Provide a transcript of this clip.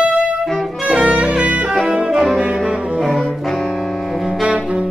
(no speech)